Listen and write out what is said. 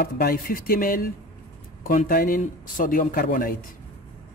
By 50 ml containing sodium carbonate.